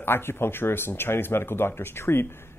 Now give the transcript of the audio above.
Acupuncturists and Chinese medical doctors treat.